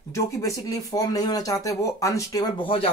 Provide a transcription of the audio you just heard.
जो कि basically form नहीं होना चाहते, वो अनस्टेबल बहुत ज्यादा।